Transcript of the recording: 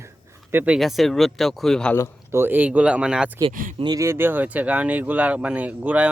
পেঁপে গাছের গ্রোথটাও খুবই ভালো। তো এইগুলা মানে আজকে নিড়িয়ে দেওয়া হয়েছে, কারণ এইগুলার মানে গোড়ায়।